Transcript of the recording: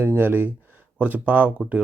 കഴിഞ്ഞാൽ കുറച്ച് പാവക്കുട്ടികൾ.